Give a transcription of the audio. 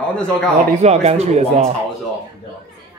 然后那时候刚好然后林书豪刚去的时候王朝的时候。